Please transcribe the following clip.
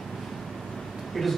It is